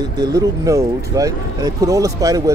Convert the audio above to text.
The little nodes, right? And they put all the spider webs.